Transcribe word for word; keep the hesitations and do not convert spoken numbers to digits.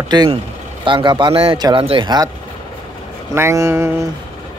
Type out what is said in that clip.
Ding, tanggapane jalan sehat neng.